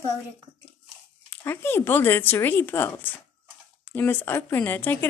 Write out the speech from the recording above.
Build it quickly. How can you build it? It's already built. You must open it. Take it.